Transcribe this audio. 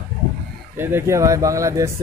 ये देखिए भाई बांग्लादेश।